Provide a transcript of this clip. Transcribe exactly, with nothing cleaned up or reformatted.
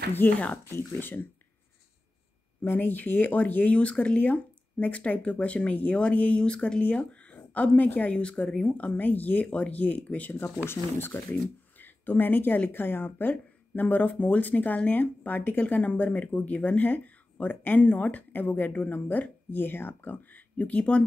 ये है आपकी इक्वेशन। मैंने ये और ये यूज़ कर लिया, नेक्स्ट टाइप के क्वेश्चन में ये और ये यूज़ कर लिया। अब मैं क्या यूज़ कर रही हूँ, अब मैं ये और ये इक्वेशन का पोर्शन यूज़ कर रही हूँ। तो मैंने क्या लिखा यहाँ पर, number of moles निकालने हैं, पार्टिकल का नंबर मेरे को गिवन है और N not Avogadro number ये है आपका। You keep on.